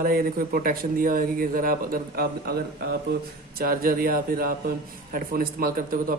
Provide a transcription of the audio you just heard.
ये देखो प्रोटेक्शन दिया हुआ है कि अगर आप चार्जर या फिर आप हेडफोन इस्तेमाल करते हो तो।